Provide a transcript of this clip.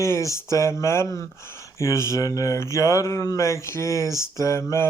İstemem, yüzünü görmek istemem.